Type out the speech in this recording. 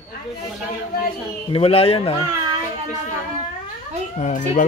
Iniwala yan ah. Ah, may bago.